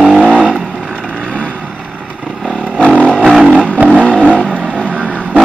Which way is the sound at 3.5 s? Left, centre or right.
Right.